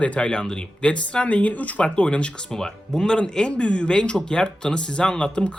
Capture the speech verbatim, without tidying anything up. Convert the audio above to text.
Detaylandırayım. Death Stranding'in üç farklı oynanış kısmı var. Bunların en büyüğü ve en çok yer tutanı size anlattığım.